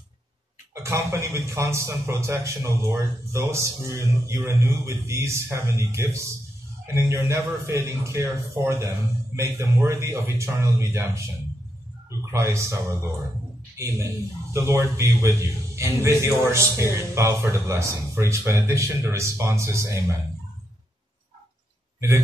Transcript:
Accompany with constant protection, O Lord, those you renew with these heavenly gifts, and in your never-failing care for them, make them worthy of eternal redemption. Through Christ our Lord. Amen. The Lord be with you. And with your spirit. Bow for the blessing. For each benediction, the response is Amen. May the